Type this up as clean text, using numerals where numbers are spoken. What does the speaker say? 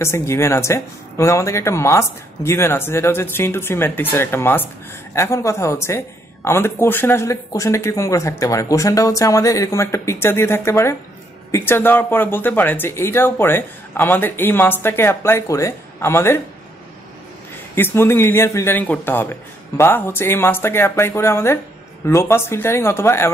কাছে গিভেন আছে এবং আমাদেরকে একটা মাস্ক গিভেন আছে, যেটা হচ্ছে 3 into 3 ম্যাট্রিক্সের একটা মাস্ক। এখন কথা হচ্ছে আমাদের কোশ্চেন, আসলে কোশ্চেনটা কিরকম করে থাকতে পারে? কোশ্চেনটা হচ্ছে আমাদের এরকম একটা পিকচার দিয়ে থাকতে পারে। পিকচার দেওয়ার পরে বলতে পারে যে এইটার উপরে আমাদের এই মাস্কটাকে অ্যাপ্লাই করে আমাদের smoothing linear filtering করতে হবে, বা হচ্ছে এই মাস্কটাকে অ্যাপ্লাই করে আমাদের low pass filtering অথবা।